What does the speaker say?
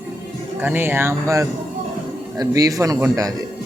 కానీ Hamburg beef అనుకుంటా అది.